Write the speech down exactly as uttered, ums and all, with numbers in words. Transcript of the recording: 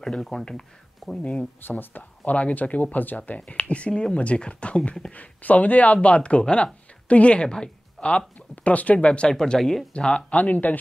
Adult content, कोई नहीं समझता और आगे जाके वो फंस जाते हैं। इसीलिए मजे करता हूँ मैं, समझे आप बात को, है ना। तो ये है भाई, आप ट्रस्टेड वेबसाइट पर जाइए जहां अनइंटेंशनल।